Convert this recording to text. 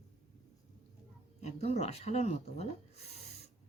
একদম রসালোর মতো বলো।